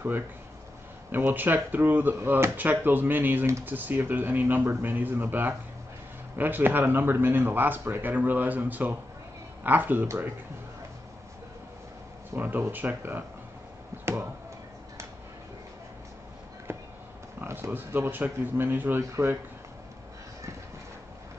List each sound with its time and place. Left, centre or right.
1.1 s speech: right
12.4 s speech: right
17.5 s speech: right